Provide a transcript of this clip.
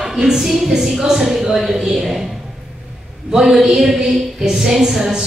In sintesi, cosa vi voglio dire? Voglio dirvi che senza la